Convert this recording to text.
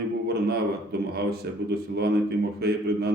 Був Варнава, домагався, аби до Силуана й Тимофея приєднали.